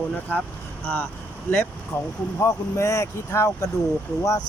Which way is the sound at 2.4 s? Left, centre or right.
Left.